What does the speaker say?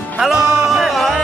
Hello.